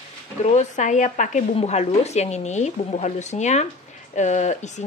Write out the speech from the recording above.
Terus saya pakai bumbu halus yang ini, bumbu halusnya isinya.